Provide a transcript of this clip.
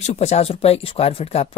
150 रुपये square feet का।